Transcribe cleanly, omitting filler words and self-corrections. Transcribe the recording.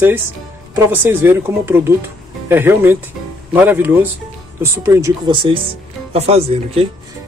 Para vocês verem como o produto é realmente maravilhoso. Eu super indico vocês a fazer, ok?